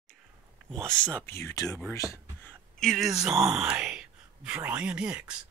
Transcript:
What's up, YouTubers? It is I, Brian Hicks.